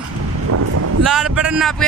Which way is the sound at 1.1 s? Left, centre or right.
Centre.